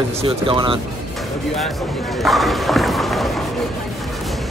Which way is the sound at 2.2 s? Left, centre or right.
Centre.